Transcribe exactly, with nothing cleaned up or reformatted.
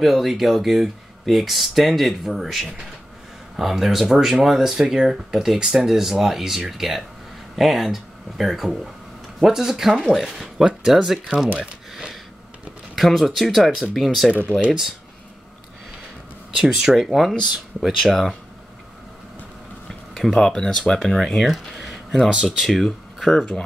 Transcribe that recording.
Ability Gelgoog, the extended version. Um, there's a version one of this figure, but the extended is a lot easier to get. And very cool. What does it come with? What does it come with? It comes with two types of beam saber blades. Two straight ones, which uh, can pop in this weapon right here, and also two curved ones.